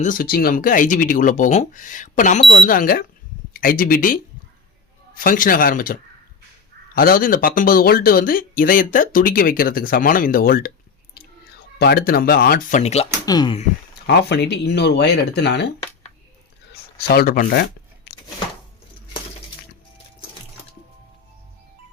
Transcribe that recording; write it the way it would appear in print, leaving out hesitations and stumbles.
சுவிட்சிங் நமக்கு ஐஜிபிடிக்குள்ளே போகும். இப்போ நமக்கு வந்து அங்கே ஐஜிபிடி ஃபங்க்ஷன் ஆக ஆரம்பிச்சிடும். அதாவது இந்த 19 வோல்ட்டு வந்து இதயத்தை துடிக்க வைக்கிறதுக்கு சமானம் இந்த வோல்ட். இப்போ அடுத்து நம்ம ஆஃப் பண்ணிக்கலாம். ஆஃப் பண்ணிவிட்டு இன்னொரு ஒயர் எடுத்து நான் சால்டர் பண்ணுறேன்.